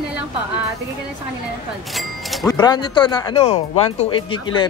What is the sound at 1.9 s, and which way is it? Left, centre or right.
Music, centre.